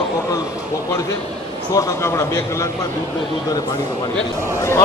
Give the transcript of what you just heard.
Total પોકળ છે. 100% આપણા 2 કલાકમાં દૂધનું દૂધ અને પાણીનું પાણી.